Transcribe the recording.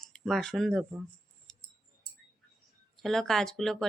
বাসন ধোবো। চলো কাজগুলো।